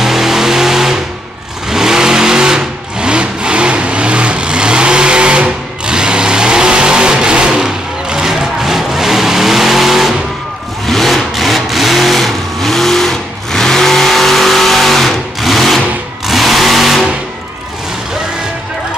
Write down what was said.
There he is, everybody.